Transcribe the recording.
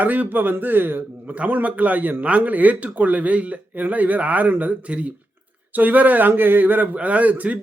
அறிவிப்பை வந்து தமிழ் மக்களாகிய நாங்கள் ஏற்றுக்கொள்ளவே இல்லை. ஏன்னா இவர் யாருன்றது தெரியும். ஸோ இவரை அங்கே இவரை அதாவது